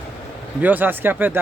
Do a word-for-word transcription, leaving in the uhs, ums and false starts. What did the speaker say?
Viewers, আজকে আপনাদের।